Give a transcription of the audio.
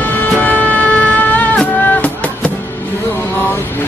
You'll always be.